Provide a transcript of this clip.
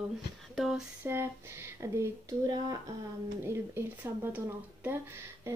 Tosse, addirittura il sabato notte.